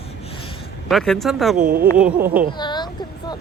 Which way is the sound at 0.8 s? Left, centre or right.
Centre.